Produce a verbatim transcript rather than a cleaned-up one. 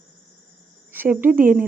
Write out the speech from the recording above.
শেপটি দিয়ে নিলাম।